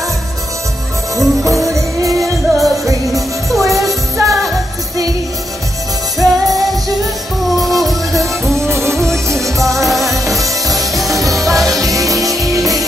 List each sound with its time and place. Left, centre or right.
1.1 s music: centre
1.5 s music: right
2.5 s music: centre
4.2 s music: right
6.1 s music: centre
9.8 s music: centre
12.4 s music: right